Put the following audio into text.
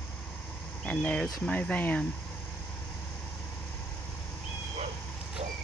And there's my van.